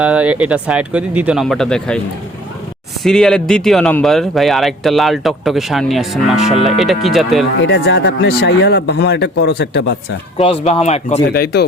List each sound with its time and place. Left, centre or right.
0.0 s speech: centre
3.0 s speech: centre
7.7 s speech: left
10.3 s speech: left